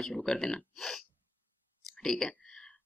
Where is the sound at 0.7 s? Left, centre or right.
Centre.